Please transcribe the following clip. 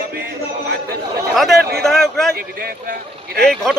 তাদের বিধায়করাই এই ঘটনা।